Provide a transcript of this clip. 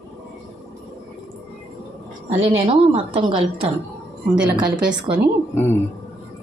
మళ్ళీ నేను మొత్తం కలుపుతాను. ముందు ఇలా కలిపేసుకొని.